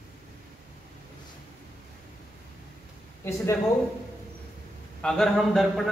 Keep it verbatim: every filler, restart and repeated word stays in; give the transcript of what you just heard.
इसे देखो, अगर हम दर्पण।